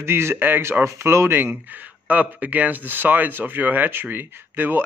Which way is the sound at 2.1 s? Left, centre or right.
Right.